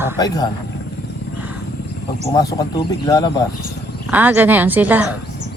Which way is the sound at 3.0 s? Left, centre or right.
Centre.